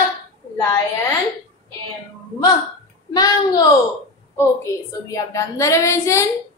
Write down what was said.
lion. M, mango. Okay, so we have done the revision.